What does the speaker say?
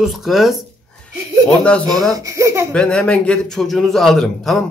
Sus kız. Ondan sonra ben hemen gelip çocuğunuzu alırım. Tamam mı?